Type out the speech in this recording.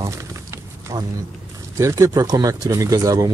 A térképre, akkor meg tudom igazából.